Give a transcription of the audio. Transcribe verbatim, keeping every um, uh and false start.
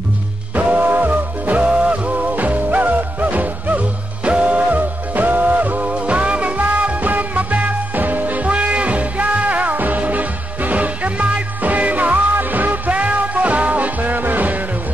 I'm in love with my best friend's girl. It might seem hard to tell, but I'll tell it anyway.